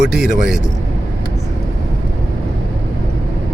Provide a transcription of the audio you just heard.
1,25.